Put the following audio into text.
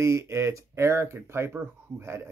It's Eric and Piper, who had a